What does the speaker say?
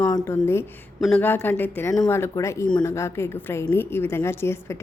ఉంటుంది. మునగాకు అంటే తినని వాళ్ళు కూడా ఈ మునగాకు ఎగ్ ఫ్రైని ఈ విధంగా చేసి పెట్టండి.